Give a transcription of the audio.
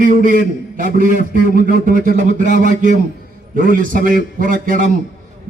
Union WFTU മുന്നോട്ട് വെച്ചുള്ള മുദ്രാവാക്യം ജോലി സമയം കുറയ്ക്കണം.